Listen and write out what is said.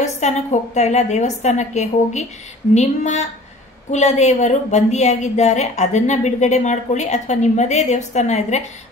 ದೇವಸ್ಥಾನಕ್ಕೆ ಹೋಗ್ತಾ ಇಲ್ಲ, ದೇವಸ್ಥಾನಕ್ಕೆ ಹೋಗಿ ನಿಮ್ಮ ಕುಲದೇವರು ಬಂದಿಯಾಗಿದ್ದಾರೆ, ಅದನ್ನು ಬಿಡುಗಡೆ ಮಾಡ್ಕೊಳ್ಳಿ. ಅಥವಾ ನಿಮ್ಮದೇ ದೇವಸ್ಥಾನ ಇದ್ದರೆ.